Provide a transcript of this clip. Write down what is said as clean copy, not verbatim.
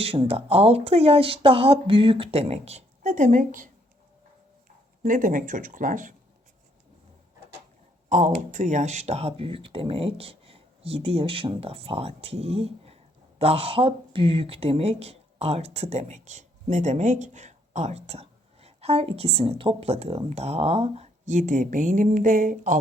Yaşında 6 yaş daha büyük demek. Ne demek? Ne demek çocuklar? 6 yaş daha büyük demek. 7 yaşında Fatih daha büyük demek, artı demek. Ne demek? Artı. Her ikisini topladığımda 7 beynimde.